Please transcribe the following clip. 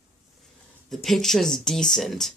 The picture's decent.